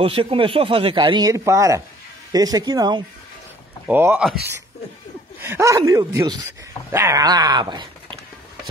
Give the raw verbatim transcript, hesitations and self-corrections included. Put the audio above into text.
Você começou a fazer carinho, ele para. Esse aqui não. Ó. Ah, meu Deus. Ah, vai.